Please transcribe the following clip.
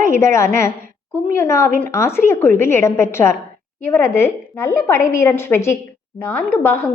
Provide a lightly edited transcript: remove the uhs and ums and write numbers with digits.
இதழான கும்யுனாவின் ஆசிரியக் குழுவில் இடம்பெற்றார். இவரது நல்ல படைவீரன் ஸ்வெஜிக் 4 பாகங்கள்.